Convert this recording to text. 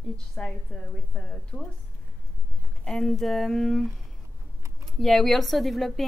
each site with tools. And yeah, we also developing.